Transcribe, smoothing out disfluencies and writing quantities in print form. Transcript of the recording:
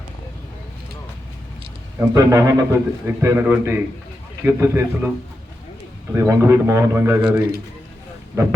ఎంతో మహోన్నత వ్యక్తి అయినటువంటి కీర్తిశేషులు శ్రీ వంగవీటి మోహన్ రంగా గారి.